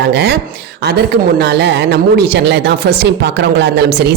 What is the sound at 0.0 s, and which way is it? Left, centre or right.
Speech, right.